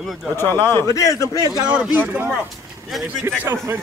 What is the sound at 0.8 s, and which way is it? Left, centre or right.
Speech, left.